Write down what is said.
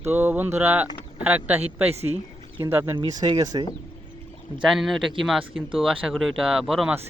তো বন্ধুরা আর একটা হিট পাইছি, কিন্তু আপনার মিস হয়ে গেছে। জানি না এটা কি মাছ, কিন্তু আশা করি এটা বড় মাছ।